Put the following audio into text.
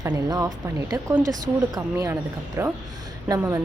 பண்ணிடலாம். ஆஃப் பண்ணிவிட்டு கொஞ்சம் சூடு கம்மியானதுக்கப்புறம் நம்ம வந்து.